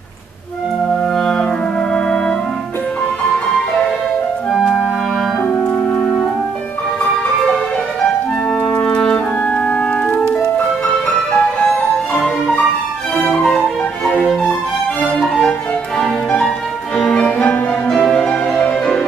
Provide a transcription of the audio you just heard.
(no speech)